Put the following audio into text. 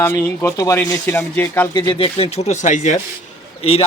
আমি গতবার এনেছিলাম, যে কালকে যে দেখলেন ছোট সাইজের, এই।